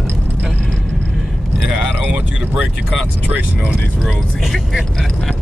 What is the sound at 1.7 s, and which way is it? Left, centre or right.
Vehicle, right.